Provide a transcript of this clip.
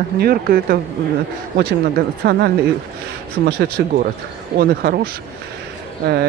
Нью-Йорк – это очень многонациональный сумасшедший город. Он и хорош,